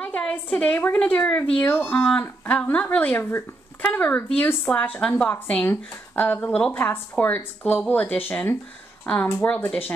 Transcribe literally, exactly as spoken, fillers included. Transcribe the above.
Hi guys, today we're going to do a review on, well, not really a, kind of a review slash unboxing of the Little Passports Global Edition, um, World Edition.